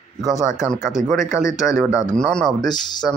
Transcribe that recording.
Because I can categorically tell you that none of these